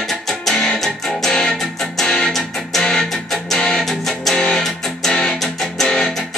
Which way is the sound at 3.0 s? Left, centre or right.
Centre.